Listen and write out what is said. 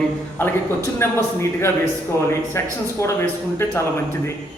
అలాగే question numbers నీట్గా వేసుకోవాలి. సెక్షన్స్ కూడా వేసుకుంటే చాలా మంచిది.